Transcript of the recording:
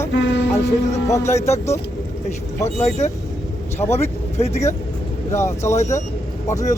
আর ফেরিতে যদি fog light থাকতো, এই ফগ লাইটে স্বাভাবিক ফেরি থেকে এরা চালাইতে পাটুরিয়া।